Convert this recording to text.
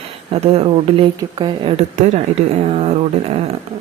അത് റോഡിലേക്കൊക്കെ എടുത്ത് റോഡിൽ.